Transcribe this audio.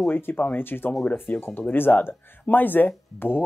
Equipamento de tomografia computadorizada, mas é boa.